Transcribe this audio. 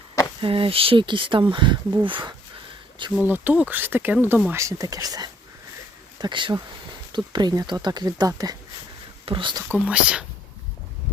Ще якийсь там був чи молоток, щось таке, ну, домашнє таке все. Так що тут прийнято так віддати просто комусь.